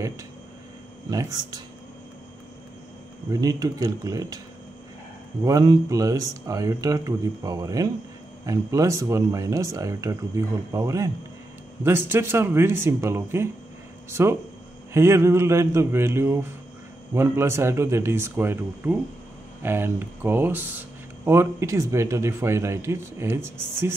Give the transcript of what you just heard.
Next, we need to calculate 1 plus iota to the power n and plus 1 minus iota to the whole power n. The steps are very simple, okay? So here we will write the value of 1 plus iota, that is square root 2, and cos, or it is better if I write it as cis.